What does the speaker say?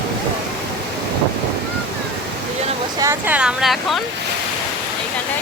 দুজনে বসে আছে, আর আমরা এখন এইখানটায়।